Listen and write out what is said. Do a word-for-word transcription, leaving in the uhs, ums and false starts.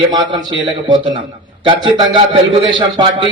ఏమాత్రం చేయలేకపోతున్నాం. ఖచ్చితంగా తెలుగుదేశం పార్టీ.